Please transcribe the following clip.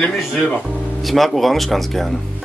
Nehme ich Silber. Ich mag Orange ganz gerne.